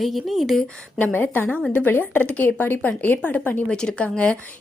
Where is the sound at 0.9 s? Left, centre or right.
Left.